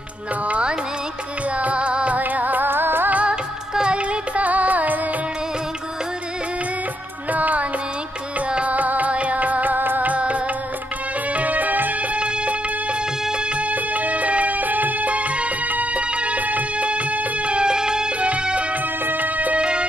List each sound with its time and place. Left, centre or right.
0.5 s music: right
2.2 s music: right
3.7 s music: right
4.5 s music: right
7.2 s music: right
8.6 s music: right
10.1 s music: right
13.6 s music: right
19.0 s music: right
19.6 s music: right